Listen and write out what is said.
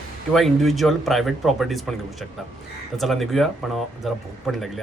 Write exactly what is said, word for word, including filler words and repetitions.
किंवा individual private properties पण घेऊ शकता. तर चला निघूया, पण जरा भूक पण लागली.